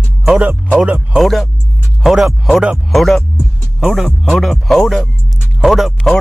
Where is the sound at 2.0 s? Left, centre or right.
Centre.